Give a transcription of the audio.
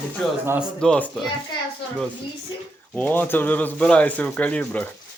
Нічого, з нас доста. Яке 48. О, це вже розбирається в калібрах.